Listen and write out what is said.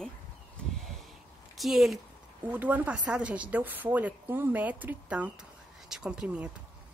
Que ele, o do ano passado, gente, deu folha com 1 metro e tanto de comprimento.